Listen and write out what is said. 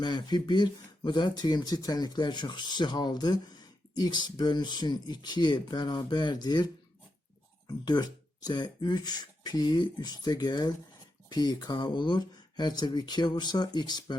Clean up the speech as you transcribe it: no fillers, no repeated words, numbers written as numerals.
Mənfi 1. Bu da trigonometrik tənliklər üçün xüsusi haldır. X bölünsün 2 bərabərdir 4-də 3 pi üstə gəl pi k olur. Hər tərəfi 2-yə vursa x.